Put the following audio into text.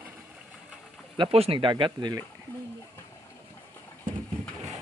Lapos nig dagat dili. Dili.